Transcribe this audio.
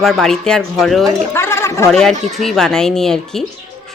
আবার বাড়িতে আর ঘরে আর কিছুই বানাইনি আর কি।